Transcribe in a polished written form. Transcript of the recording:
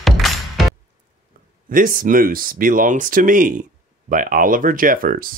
This Moose Belongs to Me by Oliver Jeffers.